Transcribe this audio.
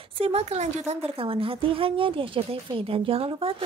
Simak kelanjutan Tertawan Hati hanya di SCTV dan jangan lupa.